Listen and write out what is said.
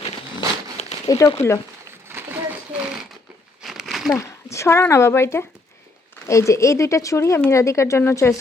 এটাও খুলো। বাহ, সরাও না বাবা এটা। এই যে এই দুইটা চুড়ি আমি রাধিকার জন্য চয়েস।